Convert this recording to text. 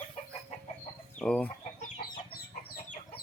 โอ้